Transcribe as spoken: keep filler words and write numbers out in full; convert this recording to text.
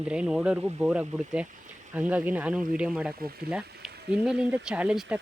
ಅಂದರೆ ನೋಡೋರ್ಗೂ ಬೋರ್ ಆಗಿಬಿಡುತ್ತೆ. ಹಾಗಾಗಿ ನಾನು ವೀಡಿಯೋ ಮಾಡೋಕ್ಕೆ ಹೋಗ್ತಿಲ್ಲ. ಇನ್ಮೇಲಿಂದ ಚಾಲೆಂಜ್.